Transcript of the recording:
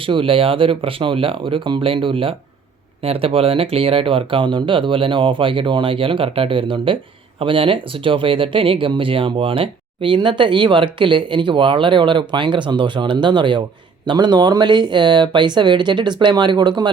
Issue ഇല്ല, യാതൊരു പ്രശ്നവുമില്ല, ഒരു കംപ്ലൈൻറ്റും ഇല്ല. നേരത്തെ പോലെ തന്നെ ക്ലിയറായിട്ട് വർക്ക് ആവുന്നുണ്ട്. അതുപോലെ തന്നെ ഓഫ് ആക്കിയിട്ട് ഓൺ ആക്കിയാലും കറക്റ്റായിട്ട് വരുന്നുണ്ട്. അപ്പോൾ ഞാൻ സ്വിച്ച് ഓഫ് ചെയ്തിട്ട് ഇനി ഗമ്മ് ചെയ്യാൻ പോവാണ്. അപ്പോൾ ഇന്നത്തെ ഈ വർക്കിൽ എനിക്ക് വളരെ വളരെ ഭയങ്കര സന്തോഷമാണ്. എന്താണെന്നറിയാമോ, നമ്മൾ നോർമലി പൈസ മേടിച്ചിട്ട് ഡിസ്പ്ലേ മാറി കൊടുക്കും.